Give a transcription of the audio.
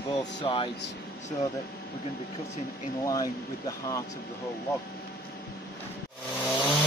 Both sides, so that we're going to be cutting in line with the heart of the whole log.